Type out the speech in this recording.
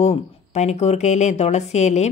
പനിക്കൂർക്കയിലയും തുളസിയിലയും.